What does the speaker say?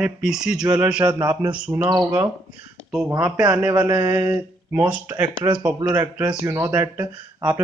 PC jeweller, शायद आपने सुना होगा, तो वहाँ पे आने वाले हैं most actress, popular actress, you know that. आपने।